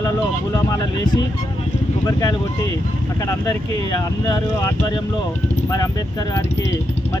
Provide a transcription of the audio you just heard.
పూలమాలలు వేసి కొబ్బరికాయలు కొట్టి అక్కడ అందరూ ఆధ్వర్యంలో మరి అంబేద్కర్ గారికి మరి.